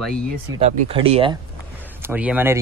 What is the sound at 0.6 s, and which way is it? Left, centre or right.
Speech, centre.